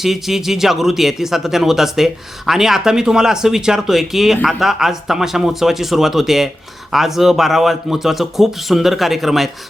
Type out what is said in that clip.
जी जागृती आहे ती सातत्यानं होत असते. आणि आता मी तुम्हाला असं विचारतोय की आता आज तमाशा महोत्सवाची सुरुवात होते आहे. आज 12वा महोत्सवाचं खूप सुंदर कार्यक्रम आहेत.